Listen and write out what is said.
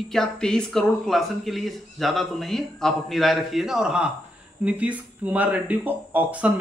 क्या 23 करोड़ क्लासन के लिए ज़्यादा तो नहीं है? आप अपनी राय रखिएगा। और हाँ, नीतीश कुमार रेड्डी को ऑक्शन में